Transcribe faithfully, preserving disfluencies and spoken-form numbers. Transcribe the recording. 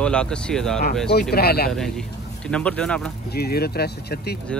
दो लाख अस्सी हज़ार रुपये इसकी डिमांड कर रहे हैं जी। नंबर दो ना अपना। जी, जीरो त्रै सौ छत्ती।